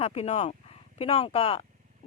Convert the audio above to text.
ค่ะพี่น้อง พี่น้องก็